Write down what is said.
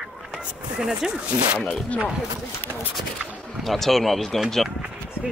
You're gonna jump? No, I'm not gonna jump. No. I told him I was gonna jump.